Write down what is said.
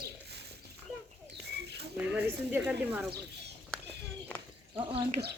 મારી સુંદર કરી દે મારો.